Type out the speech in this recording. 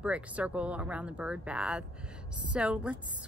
Brick circle around the bird bath. So let's